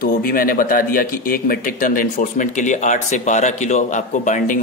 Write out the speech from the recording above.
तो वो भी मैंने बता दिया कि 1 metric ton reinforcement के लिए 8 से 12 किलो आपको बाइंडिंग।